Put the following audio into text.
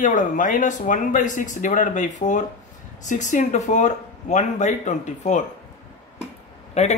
எவ்வளவு? Minus 1 by 6 divided by 4, 6 into 4, 1 by 24, right?